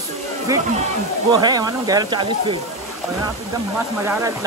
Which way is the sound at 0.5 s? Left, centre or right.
Centre.